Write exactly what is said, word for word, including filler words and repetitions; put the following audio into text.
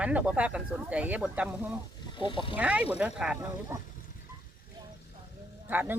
มันเราบ่พากันสนใจยายบนตำหุ่งโคกบักง่ายบนเด้อถาดหนึงอยู่ ถาดหนึง.